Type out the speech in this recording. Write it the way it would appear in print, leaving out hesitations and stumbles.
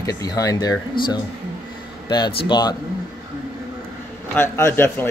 Get behind there, so bad spot. I definitely